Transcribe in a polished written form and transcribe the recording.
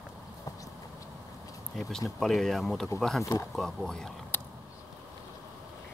Eipä sinne paljon jää muuta kuin vähän tuhkaa pohjalla.